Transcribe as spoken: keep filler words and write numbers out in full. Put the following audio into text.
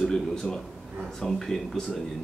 六流是吗？Some pain 不是很严。